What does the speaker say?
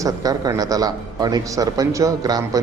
सत्कार करण्यात आला. अनेक सरपंच, ग्रामपंचायत.